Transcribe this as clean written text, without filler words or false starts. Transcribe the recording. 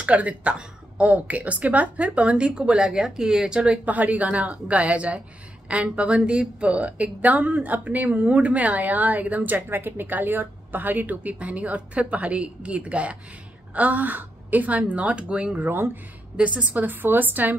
कर दिता। ओके, उसके बाद फिर पवनदीप को बोला गया कि चलो एक पहाड़ी गाना गाया जाए। एंड पवनदीप एकदम अपने मूड में आया, एकदम जैकेट वैकेट निकाली और पहाड़ी टोपी पहनी और फिर पहाड़ी गीत गाया। If I am not going wrong, this is for the first time.